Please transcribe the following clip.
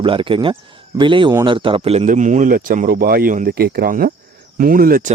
இருக்குங்க. விலை ஓனர் தரப்பிலேருந்து 3 லட்சம் ரூபாய் வந்து கேட்குறாங்க. 3 லட்சம்.